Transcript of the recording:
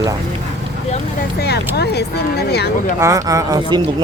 เหลืองไม่ได้แซ่บโอ้ยให้ซิมได้ไหมยัง เอาซิมลูก